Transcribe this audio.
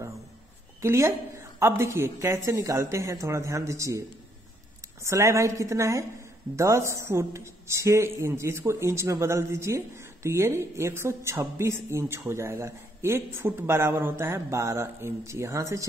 रहा हूं। क्लियर? अब देखिए कैसे निकालते हैं, थोड़ा ध्यान दीजिए। स्लैब हाइट कितना है, 10 फुट 6 इंच, इसको इंच में बदल दीजिए तो ये 126 इंच हो जाएगा। 1 फुट बराबर होता है 12 इंच। यहां से।